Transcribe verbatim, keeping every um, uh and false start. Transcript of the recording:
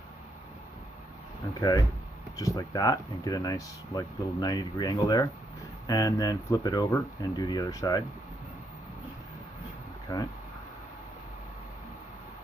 Okay, just like that, and get a nice like little ninety degree angle there. And then flip it over and do the other side. Okay.